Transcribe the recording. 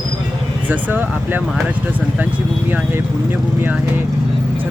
जसं आपल्या महाराष्ट्र संतांची भूमी आहे, पुण्यभूमी आहे.